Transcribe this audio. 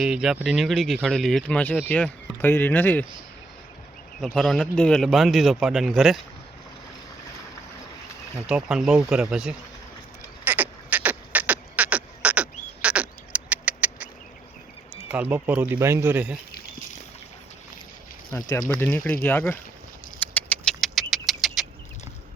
જાફરી નીકળી ગઈ, ખડેલી હીટમાં છે અત્યારે, ફૈરી નથી તો ફરવા નથી દેવી એટલે બાંધી દો પાડાને ઘરે. તોફાન બહુ કરે પછી. કાલ બપોર સુધી બાંધ્યો રહે. ત્યાં બધી નીકળી ગઈ આગળ.